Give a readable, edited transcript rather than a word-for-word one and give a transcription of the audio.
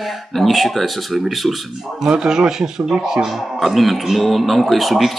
не считаясь со своими ресурсами. Но это же очень субъективно. Одну минуту, но наука и субъективна.